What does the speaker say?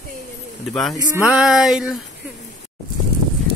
Di ba? Smile!